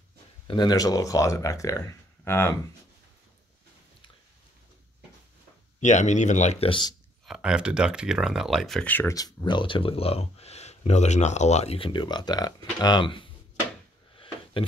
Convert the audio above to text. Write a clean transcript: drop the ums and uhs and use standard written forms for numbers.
And then there's a little closet back there. Yeah, I mean, even like this, I have to duck to get around that light fixture. It's relatively low. No, there's not a lot you can do about that. Then